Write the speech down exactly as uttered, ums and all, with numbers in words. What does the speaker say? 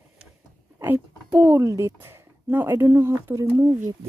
I pulled it. Now I don't know how to remove it.